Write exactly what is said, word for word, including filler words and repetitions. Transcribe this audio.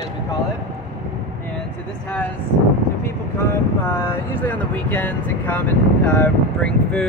As we call it. And so this has, so people come uh, usually on the weekends and come and uh, bring food.